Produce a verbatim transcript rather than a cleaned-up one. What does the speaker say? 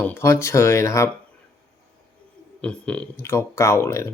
หลวงพ่อเชยนะครับ อือหือเก่าๆเลยนะ